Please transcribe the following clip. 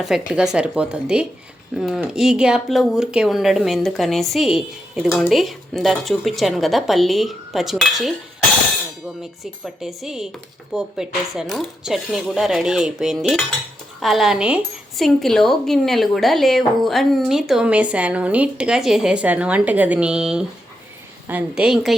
పర్ఫెక్ట్గా సరిపోతుంది. ఈ గ్యాప్లో ఊరికే ఉండడం ఎందుకనేసి ఇదిగోండి ఇందాక చూపించాను కదా పల్లి పచ్చిమిర్చి, ఇదిగో మిక్సీకి పట్టేసి పోపు పెట్టేశాను. చట్నీ కూడా రెడీ అయిపోయింది. అలానే సింక్లో గిన్నెలు కూడా లేవు, అన్నీ తోమేశాను, నీట్గా చేసేసాను వంటగదిని. అంతే. ఇంకా.